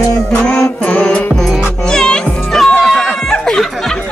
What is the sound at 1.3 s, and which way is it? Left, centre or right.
Music, centre.